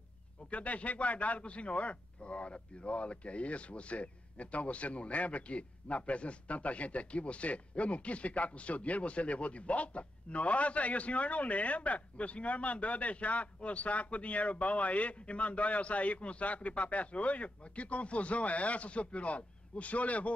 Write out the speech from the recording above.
O que eu deixei guardado com o senhor. Ora, Pirola, que é isso? Então você não lembra que na presença de tanta gente aqui, eu não quis ficar com o seu dinheiro, você levou de volta? Nossa, e o senhor não lembra que o senhor mandou eu deixar o saco de dinheiro bom aí e mandou eu sair com um saco de papel sujo? Mas que confusão é essa, seu Pirola? O senhor levou